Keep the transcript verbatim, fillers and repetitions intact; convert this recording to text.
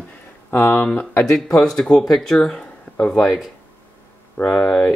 Um, I did post a cool picture of like right.